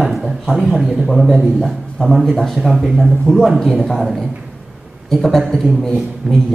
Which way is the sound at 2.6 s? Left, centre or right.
Centre.